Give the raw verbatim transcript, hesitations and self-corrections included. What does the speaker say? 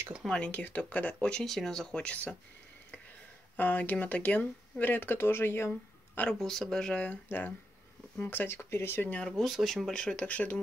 Маленьких, только когда очень сильно захочется. А, гематоген редко тоже ем. Арбуз обожаю, да. Мы, кстати, купили сегодня арбуз очень большой, так что я думаю,